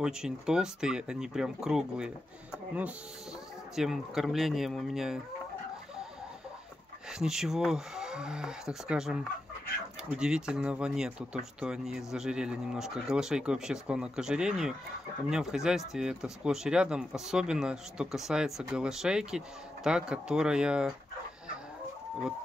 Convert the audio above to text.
Очень толстые, они прям круглые. Ну, с тем кормлением у меня ничего, так скажем, удивительного нету. То, что они зажирели немножко. Голошейка вообще склонна к ожирению. У меня в хозяйстве это сплошь и рядом. Особенно, что касается голошейки, та, которая вот.